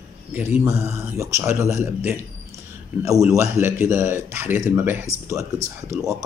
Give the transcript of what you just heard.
جريمة يقشعر لها الأبدان. من أول وهلة كده تحريات المباحث بتؤكد صحة الواقع.